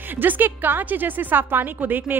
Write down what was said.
जिसके कांच जैसे साफ पानी को देखने।